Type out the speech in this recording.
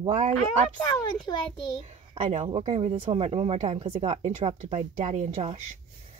Why are you I read that one too, Eddie. I know. We're going to read this one more time because it got interrupted by Daddy and Josh.